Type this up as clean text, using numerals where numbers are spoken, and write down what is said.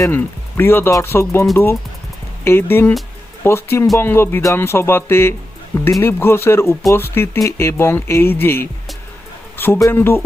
প্রিয় দর্শক বন্ধু, এই দিন পশ্চিমবঙ্গ বিধানসভাতে দিলীপ ঘোষের উপস্থিতি এবং এই যে শুভেন্দু।